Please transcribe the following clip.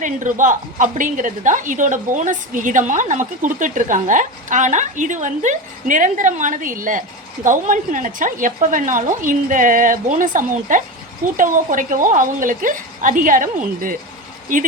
2 ரூபா அப்படிங்கிறது தான் இதோட போனஸ் விகிதமாக நமக்கு கொடுத்துட்ருக்காங்க. ஆனால் இது வந்து நிரந்தரமானது இல்லை. கவர்மெண்ட் நினச்சா எப்போ வேணாலும் இந்த போனஸ் அமௌண்ட்டை கூட்டவோ குறைக்கவோ அவங்களுக்கு அதிகாரம் உண்டு. இது.